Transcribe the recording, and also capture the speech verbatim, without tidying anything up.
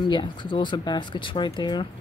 Yeah, 'cause those are baskets right there.